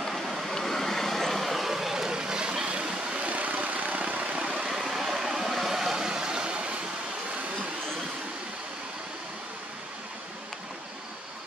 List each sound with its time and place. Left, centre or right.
0.0 s vehicle: centre; by 3.3 s right
3.3 s vehicle: right
4.6 s vehicle: centre; by 6.8 s right